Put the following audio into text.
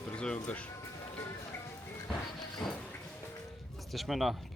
Fryzują też. Jesteśmy na